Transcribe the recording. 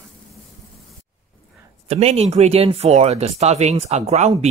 The main ingredient for the stuffings are ground beef.